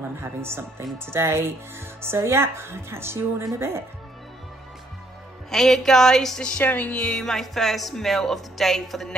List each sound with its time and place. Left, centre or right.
0.2 s speech: right
5.5 s speech: centre
6.6 s speech: left
7.2 s speech: centre